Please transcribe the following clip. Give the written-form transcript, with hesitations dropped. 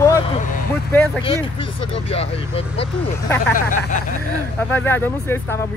Outro. Muito peso aqui. Quem é que fez essa gambiarra aí? Foi culpa tua. Rapaziada, eu não sei se tava muito.